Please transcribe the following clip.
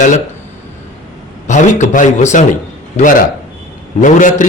સંચાલક ભાવિકભાઈ વસાણી દ્વારા નવરાત્રિ.